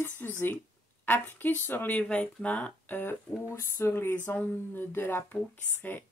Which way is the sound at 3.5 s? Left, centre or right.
Left.